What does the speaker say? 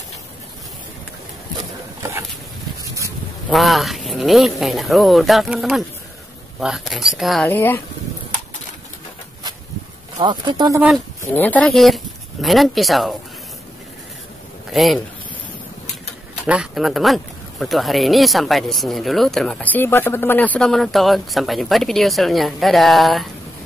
Wah, yang ini mainan rudal teman-teman. Wah, keren sekali ya. Oke teman-teman, ini yang terakhir, mainan pisau. Keren. Nah teman-teman, untuk hari ini sampai di sini dulu. Terima kasih buat teman-teman yang sudah menonton. Sampai jumpa di video selanjutnya. Dadah.